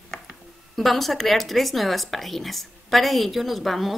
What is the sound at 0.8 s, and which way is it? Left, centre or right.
Speech, centre.